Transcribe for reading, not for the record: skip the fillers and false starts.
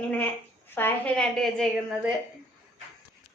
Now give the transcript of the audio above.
ഇങ്ങനെ ഫാഷനായിട്ട് വെച്ചേക്കുന്നത്.